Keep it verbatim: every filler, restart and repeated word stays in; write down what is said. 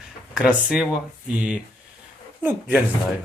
Красиво і, ну, я не знаю.